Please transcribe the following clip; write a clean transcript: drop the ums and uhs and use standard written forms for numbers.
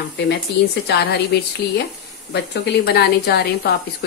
यहाँ पे मैं 3 से 4 हरी मिर्च ली है, बच्चों के लिए बनाने जा रहे हैं तो आप इसको।